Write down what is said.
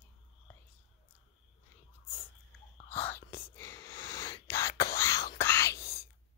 It's Hugs the Clown, guys.